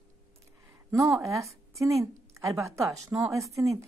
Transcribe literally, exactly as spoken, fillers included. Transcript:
ناقص اثنين، أربعتاش ناقص اثنين.